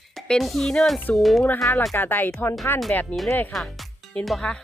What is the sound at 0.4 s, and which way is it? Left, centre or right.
Speech, centre.